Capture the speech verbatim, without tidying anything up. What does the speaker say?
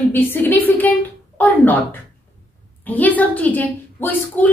Be significant or not. ये सब चीजें वो स्कूल।